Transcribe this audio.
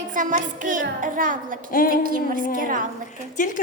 Це морський равлик, є такі морські равлики. Тільки